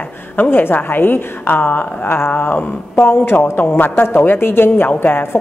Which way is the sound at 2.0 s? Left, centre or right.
Left.